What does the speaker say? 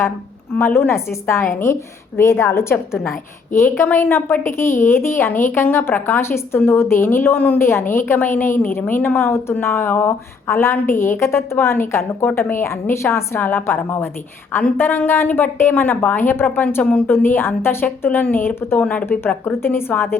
కర్మలు నశిస్తాయని వేదాలు చెప్తున్నాయి. ఏకమైనప్పటికీ ఏది అనేకంగా ప్రకాశిస్తుందో, దేనిలో నుండి అనేకమైనవి నిర్మాణమవుతున్నాయో అలాంటి ఏకతత్వాన్ని కనుక్కోవటమే అన్ని శాస్త్రాల పరమావధి. అంతరంగాన్ని బట్టే మన బాహ్య ప్రపంచం ఉంటుంది. అంతఃశక్తులను నేర్పుతో నడిపి ప్రకృతిని స్వాధీనం.